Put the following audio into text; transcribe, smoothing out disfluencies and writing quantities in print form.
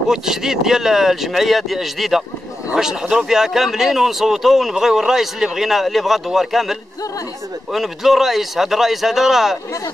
والتجديد ديال الجمعية الجديدة باش نحضروا فيها كاملين ونصوتوا ونبغيو الرئيس اللي بغينا، اللي بغى الدوار كامل، ونبدلوا الرئيس. هذا الرئيس هذا راه.